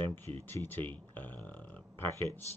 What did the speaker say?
MQTT packets.